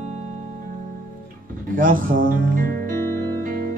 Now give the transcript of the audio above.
ככה.